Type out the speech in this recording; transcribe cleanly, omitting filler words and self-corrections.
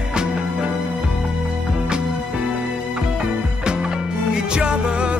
Each other's.